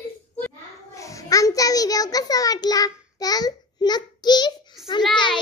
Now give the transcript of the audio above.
आमचा व्हिडिओ कसा वाटला तर नक्कीच आमच्या.